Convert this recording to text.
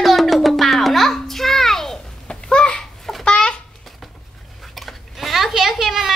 โดนดุเปล่าๆเนาะ ใช่ เฮ้ยไป โอเค โอเค มามา